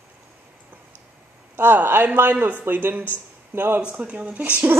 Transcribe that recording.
I mindlessly didn't know I was clicking on the picture.